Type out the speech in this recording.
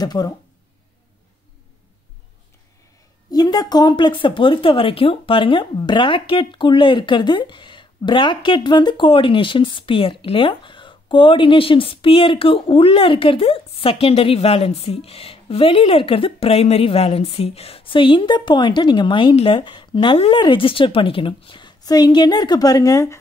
போகிறோம். இந்த காம்ப்ளெக்ஸை பொறுத்த வரைக்கும் பாருங்கள், பிராக்கெட்குள்ளே இருக்கிறது, பிராக்கெட் வந்து கோஆர்டினேஷன் ஸ்பியர் இல்லையா? கோஆர்டினேஷன் ஸ்பியருக்கு உள்ளே இருக்கிறது செகண்டரி வேலன்சி, வெளியில் இருக்கிறது primary valency. So இந்த பாயிண்ட்டை நீங்கள் மைண்டில் நல்லா ரெஜிஸ்டர் பண்ணிக்கணும். ஸோ இங்கே என்ன இருக்குது பாருங்கள்.